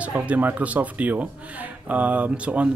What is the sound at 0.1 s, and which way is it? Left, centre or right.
A child's voice, right.